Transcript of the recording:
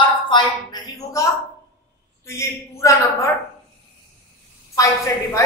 5 नहीं होगा तो ये पूरा नंबर 5 से डिवाइड।